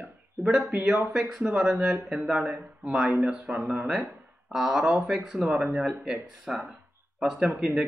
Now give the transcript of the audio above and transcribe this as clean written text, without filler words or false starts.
ഇവിടെ P of X എന്ന് പറഞ്ഞാൽ എന്താണ്? -1 ആണ്. R of X എന്ന് പറഞ്ഞാൽ എക്സ് ആണ്. ഫസ്റ്റ് നമുക്ക്.